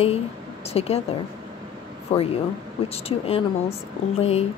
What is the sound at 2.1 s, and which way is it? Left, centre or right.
Speech, left.